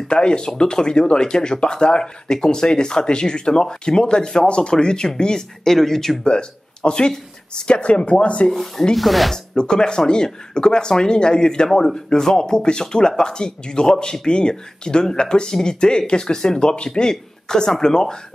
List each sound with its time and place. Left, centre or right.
0.1 s speech: left
6.2 s speech: left
8.5 s speech: centre
9.6 s speech: left